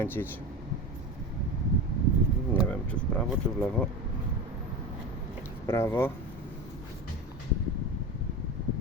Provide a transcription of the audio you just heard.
Kręcić. Nie wiem, czy w prawo, czy w lewo. W prawo.